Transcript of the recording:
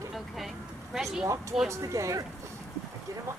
Okay. Reggie, Just walk towards the gate. Get him.